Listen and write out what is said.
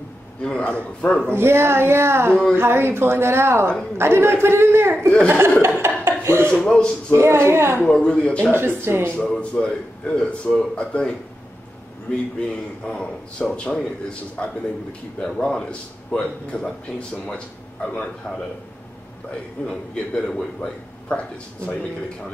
You know, I don't confirm. I'm like, How are you pulling that out? I didn't know I put it in there. Yeah. But it's emotion. So that's what people are really attracted to. So it's like, yeah. So I think me being self-trained, it's just I've been able to keep that rawness. But because I paint so much, I learned how to, like, you know, get better with like practice. It's like you make it account.